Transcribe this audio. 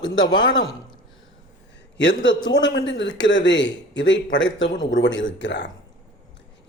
இந்த வானம் எந்த தூணமின்றி நிற்கிறதே, இதை படைத்தவன் ஒருவன் இருக்கிறான்.